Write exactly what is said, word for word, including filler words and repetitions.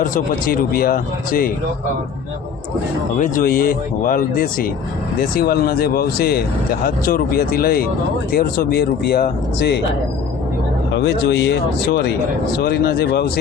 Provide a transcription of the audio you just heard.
બારસો પચીસ રૂપિયા છે. હવે જોઈએ વાલ દેશી. દેશી વાલના જે ભાવ છે તે સાતસો રૂપિયાથી લઈ તેરસો બે રૂપિયા છે. હવે જોઈએ સોરી. સોરીના જે ભાવ છે.